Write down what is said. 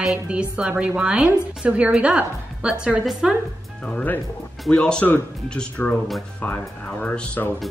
These celebrity wines. So here we go. Let's start with this one. All right. We also just drove like 5 hours, so we